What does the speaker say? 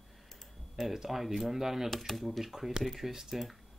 Evet, ID göndermiyorduk çünkü bu bir create request'i.